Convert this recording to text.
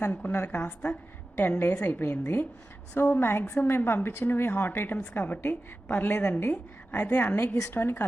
అనుకున్నది కాస్త 10 డేస్ అయిపోయింది. సో మ్యాక్సిమం మేము పంపించినవి హాట్ ఐటమ్స్ కాబట్టి పర్లేదండి. అయితే అన్నయ్యకి ఇష్టమని.